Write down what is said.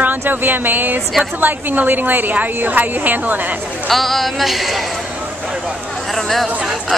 Toronto VMAs. Yeah. What's it like being the leading lady? How are you handling it? I don't know.